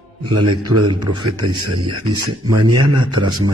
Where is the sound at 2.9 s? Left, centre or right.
Centre.